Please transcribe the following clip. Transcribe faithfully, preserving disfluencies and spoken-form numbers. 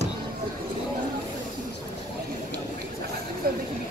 So they can be.